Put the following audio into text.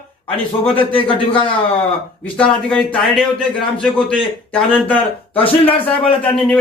आणि सोबतच ते गट विस्तार अधिकारी तायडे होते, ग्रामसेवक होते. त्यानंतर तहसीलदार साहेबाला त्यांनी निवेदन.